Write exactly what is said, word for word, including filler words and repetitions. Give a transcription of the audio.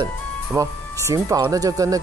什么寻宝？那就跟那。